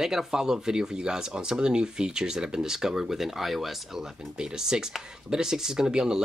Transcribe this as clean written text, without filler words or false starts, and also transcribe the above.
I got a follow-up video for you guys on some of the new features that have been discovered within iOS 11 Beta 6. Beta 6 is going to be on the